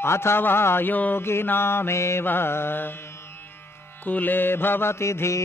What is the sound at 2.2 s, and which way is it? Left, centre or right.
Mantra, left.